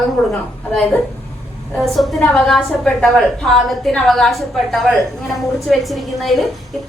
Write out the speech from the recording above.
കൊടുക്കണം. അതായത് സ്വത്തിന് അവകാശപ്പെട്ടവൾ, ഭാഗത്തിന് അവകാശപ്പെട്ടവൾ, ഇങ്ങനെ മുറിച്ച് വെച്ചിരിക്കുന്നതിൽ.